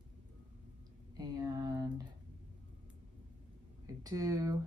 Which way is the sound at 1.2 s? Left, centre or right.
Centre.